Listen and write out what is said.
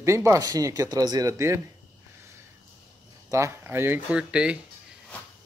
Bem baixinho aqui a traseira dele, tá? Aí eu encurtei.